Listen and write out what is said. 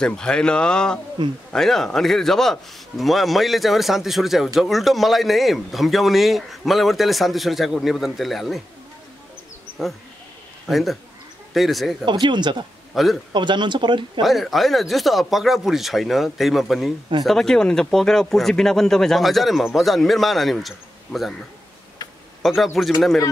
चाहिँ भएन हैन। अनिखेरि जब मैले चाहिँ शान्ति सुरक्षा उल्टो मलाई नै धम्क्याउने, मलाई त्यसले शान्ति सुरक्षाको निवेदन त्यसले हाल्ने हैन त, त्यही रहेछ। अब के हुन्छ त? हजुर, अब जान्नुहुन्छ प्रहरी? होइन, जस्तो पक्राउ पुर्जी छैन त्यहीमा पनि। तपाईँ के भन्नुहुन्छ, पक्राउ पुर्जी बिना पनि तपाईँ जान्नुहुन्छ? जाने, म जान्नु, मेरो मानहानि हुन्छ, म जान्न। पक्राउ पुर्जी बिना मेरो।